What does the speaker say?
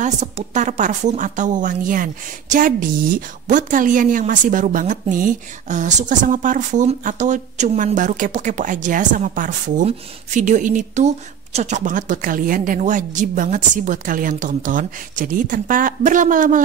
Seputar parfum atau wewangian. Jadi buat kalian yang masih baru banget nih, suka sama parfum atau cuman baru kepo-kepo aja sama parfum, video ini tuh cocok banget buat kalian dan wajib banget sih buat kalian tonton. Jadi tanpa berlama-lama.